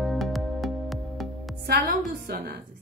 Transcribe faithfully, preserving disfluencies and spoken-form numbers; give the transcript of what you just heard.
سلام دوستان عزیز.